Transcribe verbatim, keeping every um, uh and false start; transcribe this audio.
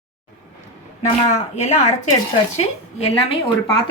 நம்ம எல்லாம் அரைச்சி எடுத்தாச்சு. எல்லாமே ஒரு பாத்திரம்.